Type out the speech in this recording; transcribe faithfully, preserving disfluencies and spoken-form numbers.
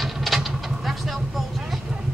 Dag stel de pooltjes.